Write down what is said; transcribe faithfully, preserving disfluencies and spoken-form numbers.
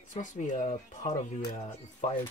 This must be a part of the uh, fire.